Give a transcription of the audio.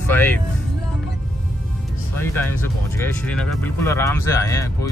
5 सही टाइम से पहुंच गए श्रीनगर, बिल्कुल आराम से आए हैं, कोई।